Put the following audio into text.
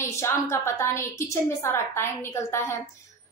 शाम का पता नहीं, किचन में सारा टाइम निकलता है।